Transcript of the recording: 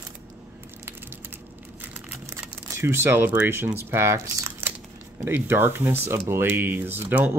Two Celebrations packs. And a Darkness Ablaze. Don't